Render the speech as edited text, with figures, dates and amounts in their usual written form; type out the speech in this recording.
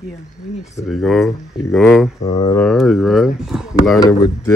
Yeah, we need to. You going? You going? All right, you ready? I'm learning with.